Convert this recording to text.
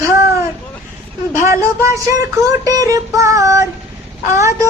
ঘর, ভালোবাসার খুঁটির পর। আদর।